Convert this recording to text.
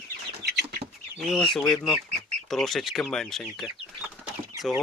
І ось видно трошечки меншеньке. Цього.